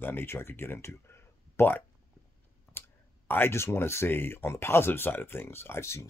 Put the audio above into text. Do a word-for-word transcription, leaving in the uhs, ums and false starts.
That nature I could get into. But I just want to say on the positive side of things, I've seen